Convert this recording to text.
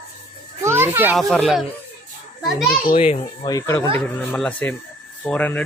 పేరుకి ఆఫర్లు అన్ని ఎందుకో ఏమో. ఇక్కడ కొంటే చూడండి, మళ్ళీ సేమ్ 400.